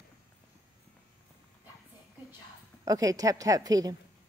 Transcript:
That's it. Good job. Okay, tap, tap, feed him.